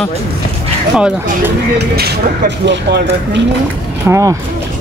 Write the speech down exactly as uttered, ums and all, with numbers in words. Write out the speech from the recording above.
और हाँ।